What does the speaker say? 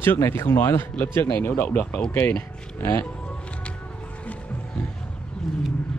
Trước này thì không nói rồi, lớp trước này nếu đậu được là ok này. Đấy.